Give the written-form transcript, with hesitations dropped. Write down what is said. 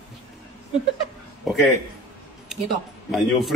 Okay. Gitu. My new friend.